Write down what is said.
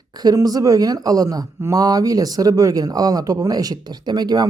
Kırmızı bölgenin alanı mavi ile sarı bölgenin alanları toplamına eşittir. Demek ki ben